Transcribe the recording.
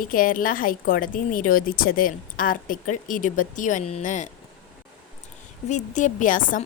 കേരള ഹൈക്കോടതി നിരോധിച്ചത്? ആർട്ടിക്കിൾ 21. വിദ്യാഭ്യാസം.